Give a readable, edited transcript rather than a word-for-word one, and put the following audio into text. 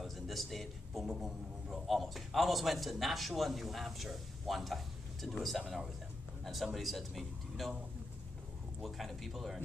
I was in this state, boom, boom, boom, boom, boom, almost. I almost went to Nashua, New Hampshire one time to do a seminar with him. And somebody said to me, do you know what kind of people are in